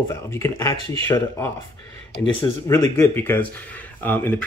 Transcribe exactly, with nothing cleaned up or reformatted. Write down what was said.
Valve. You can actually shut it off. And this is really good because um, in the